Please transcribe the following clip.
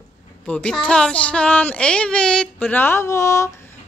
Bu bir tavşan. Evet, bravo.